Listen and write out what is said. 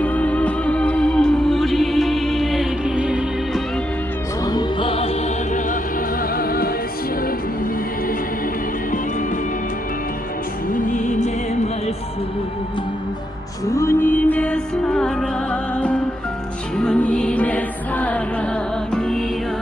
우리에게 전파하라 하셨네. 주님의 말씀, 주님의 사랑, 주님의 사랑이여.